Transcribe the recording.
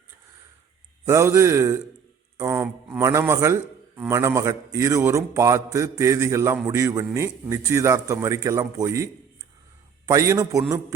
அதாவது மணமகள் மணமகன் இருவரும் பார்த்து தேதிகள்லாம் முடிவு பண்ணி நிச்சயதார்த்தம் வரைக்கெல்லாம் போய் பையனும் பொண்ணும்.